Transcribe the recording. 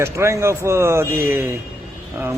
Destroying of the.